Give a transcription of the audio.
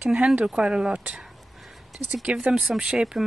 Can handle quite a lot. Just to give them some shape.